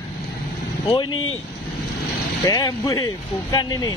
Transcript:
Oh, ini BMW, bukan ini.